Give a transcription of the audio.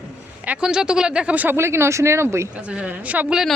এখন যতগুলো দেখাবো সবগুলো কি 999? হ্যাঁ। সবগুলো।